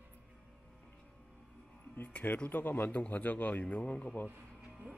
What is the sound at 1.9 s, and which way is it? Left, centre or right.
Speech, left.